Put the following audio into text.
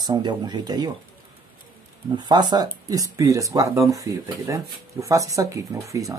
De algum jeito aí, ó. Não faça espiras guardando fio, tá entendendo? Eu faço isso aqui, que eu fiz, ó.